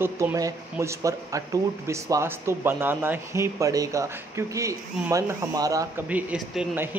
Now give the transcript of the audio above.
तो तुम्हें मुझ पर अटूट विश्वास तो बनाना ही पड़ेगा, क्योंकि मन हमारा कभी स्थिर नहीं।